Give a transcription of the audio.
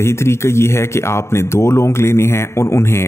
सही तरीका ये है कि आपने 2 लौंग लेने हैं और उन्हें